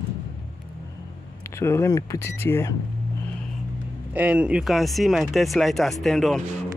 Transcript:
So let me put it here, and you can see my test light has turned on.